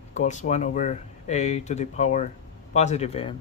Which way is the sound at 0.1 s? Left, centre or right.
Left.